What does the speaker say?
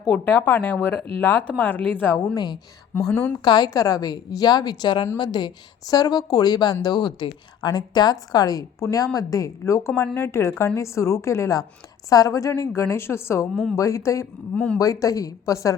पोटापाण्यावर लाथ मारली जाऊ नये म्हणून काय करावे या विचारांमध्ये सर्व कोळी बांधव होते. आणि त्याच काळी पुण्यामध्ये लोकमान्य टिळकांनी सुरू केलेला सार्वजनिक गणेशोत्सव मुंबईतही पसरला.